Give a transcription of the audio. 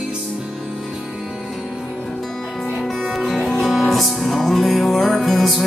This can only work.